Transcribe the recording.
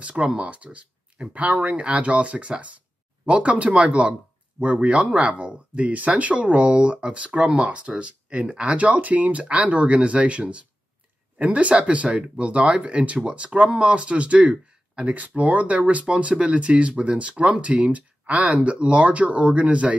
ScrumMasters, empowering Agile success. Welcome to my vlog, where we unravel the essential role of Scrum Masters in Agile teams and organizations. In this episode, we'll dive into what Scrum Masters do and explore their responsibilities within Scrum teams and larger organizations.